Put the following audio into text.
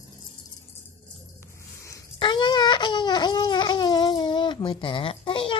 อายายายายายายายมืดหน่อยนะฮะ